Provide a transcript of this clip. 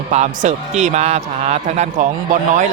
ปาล์มเสิร์ฟจี้มาหาทางด้านของบอลน้อย